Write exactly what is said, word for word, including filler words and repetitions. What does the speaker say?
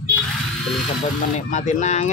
Belum sempat menikmati nangis.